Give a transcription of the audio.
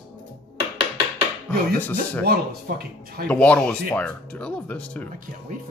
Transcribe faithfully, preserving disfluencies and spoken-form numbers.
Oh, this is Yo, this sick. Wattle is fucking tight. The wattle is shit. fire. Dude, I love this too. I can't wait.